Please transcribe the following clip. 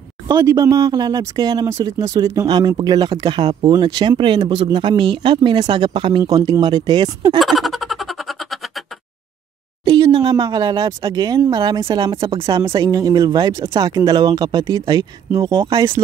O, di ba mga kalalabs, kaya naman sulit na sulit yung aming paglalakad kahapon at syempre nabusog na kami at may nasaga pa kaming konting marites. Yun na nga mga kalalabs, again, maraming salamat sa pagsama sa inyong Emil Vibes at sa aking dalawang kapatid ay Nuko, kay.